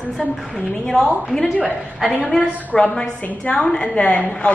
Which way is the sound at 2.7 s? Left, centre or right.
Centre.